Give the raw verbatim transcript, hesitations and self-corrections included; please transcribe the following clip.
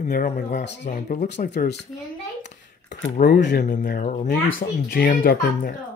In there, I don't have my glasses on, but it looks like there's corrosion in there, or maybe something jammed up in there.